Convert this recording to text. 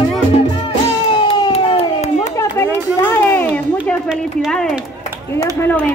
Muchas felicidades, muchas felicidades. Que Dios me lo bendiga.